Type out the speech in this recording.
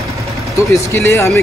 तो इसके लिए हमें।